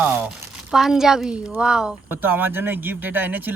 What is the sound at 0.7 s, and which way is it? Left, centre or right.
Speech, centre.